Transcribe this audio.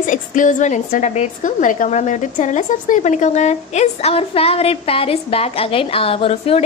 Exclusive and instant அப்டேட்ஸ்க்கு மறக்காம நம்ம YouTube சேனலை சப்ஸ்கிரைப் பண்ணிக்கோங்க. Is our favourite Paris back again. ஒரு ஃபியூ.